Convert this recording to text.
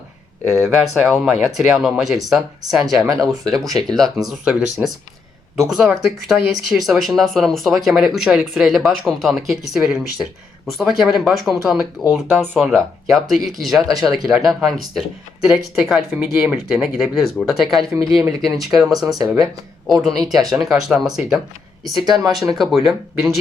Versay Almanya, Trianon Macaristan, Saint Germain Avusturya, bu şekilde aklınızda tutabilirsiniz. 9'a baktık. Kütahya Eskişehir Savaşı'ndan sonra Mustafa Kemal'e 3 aylık süreyle başkomutanlık yetkisi verilmiştir. Mustafa Kemal'in başkomutanlık olduktan sonra yaptığı ilk icraat aşağıdakilerden hangisidir? Direkt Tekalifi Milliye Emirliklerine gidebiliriz burada. Tekalifi Milli Emirliklerinin çıkarılmasının sebebi ordunun ihtiyaçlarının karşılanmasıydı. İstiklal Marşı'nın kabulü 1.